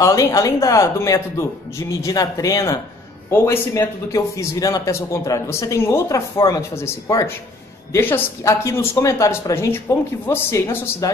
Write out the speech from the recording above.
Além do método de medir na trena, ou esse método que eu fiz virando a peça ao contrário, você tem outra forma de fazer esse corte? Deixa aqui nos comentários pra gente como que você aí na sua cidade.